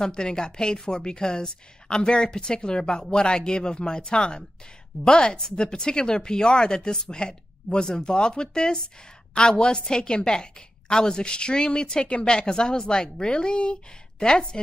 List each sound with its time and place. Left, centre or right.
0.0 s a woman's voice: centre